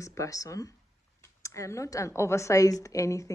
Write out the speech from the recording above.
Person. I'm not an oversized anything.